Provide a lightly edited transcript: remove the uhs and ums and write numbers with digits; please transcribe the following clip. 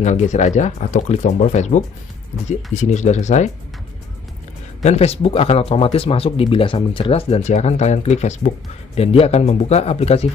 Tinggal geser aja atau klik tombol Facebook. Di sini sudah selesai. Dan Facebook akan otomatis masuk di bilah samping cerdas dan silakan kalian klik Facebook dan dia akan membuka aplikasi.